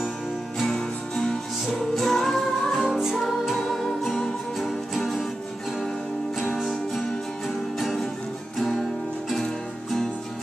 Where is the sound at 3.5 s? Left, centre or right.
Centre.